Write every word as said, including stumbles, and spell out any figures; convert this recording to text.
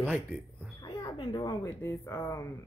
Liked it. How y'all been doing with this um?